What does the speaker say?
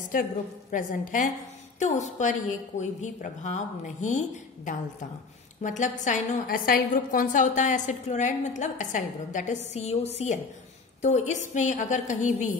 Ester group present है तो उस पर ये कोई भी प्रभाव नहीं डालता। मतलब cyano acyl group कौन सा होता है? एसिड क्लोराइड मतलब acyl group, that is COCl। तो इसमें अगर कहीं भी